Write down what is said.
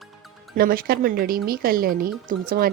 नमस्कार मंडळी, मी कल्याणी, तुमचं माझ्या.